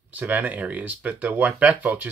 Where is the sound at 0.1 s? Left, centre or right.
Right.